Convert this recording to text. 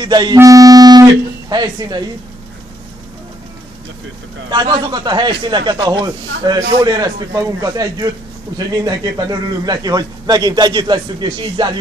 Idei helyszíneit. Tehát azokat a helyszíneket, ahol jól éreztük magunkat együtt, úgyhogy mindenképpen örülünk neki, hogy megint együtt leszünk és így zárjuk.